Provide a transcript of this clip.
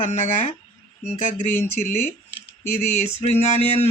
సన్నగా, ఇంకా green chilli, ఇది స్ప్రింగ్ ఆనియన్.